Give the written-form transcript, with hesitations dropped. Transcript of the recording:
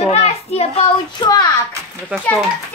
Здрасте, паучок. Это что?